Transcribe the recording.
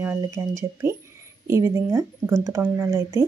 వాళ్ళకి అని చెప్పి ఈ విధంగా గుంత పొంగనాలు అయితే.